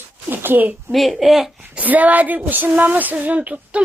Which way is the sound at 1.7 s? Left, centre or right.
Right.